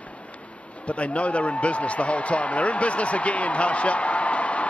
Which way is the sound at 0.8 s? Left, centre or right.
Left.